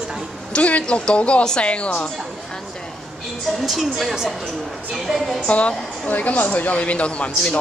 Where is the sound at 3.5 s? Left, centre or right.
Centre.